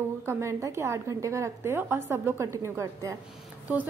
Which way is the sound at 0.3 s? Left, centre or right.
Right.